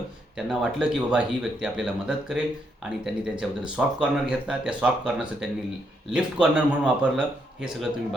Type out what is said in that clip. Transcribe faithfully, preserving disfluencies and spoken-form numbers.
त्यांना वाटलं की बाबा ही व्यक्ती आपल्याला मदत करेल आणि त्यांनी त्यांच्याबद्दल सॉफ्ट कॉर्नर घेतला. त्या सॉफ्ट कॉर्नरचं त्यांनी लेफ्ट कॉर्नर म्हणून वापरलं. हे सगळं तुम्ही.